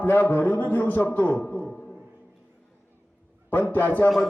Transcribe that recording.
आपल्या घरी बी घेऊ शकतो, पण त्याच्यामध्ये.